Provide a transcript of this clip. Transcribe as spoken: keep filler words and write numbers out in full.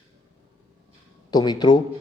તો મિત્રો.